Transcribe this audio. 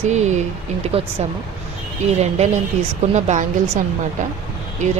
ఇంటికి వచ్చాము. ఈ రెండే నేను తీసుకున్న బ్యాంగిల్స్ అనమాట. ఈ.